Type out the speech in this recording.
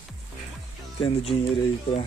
Tendo dinheiro aí pra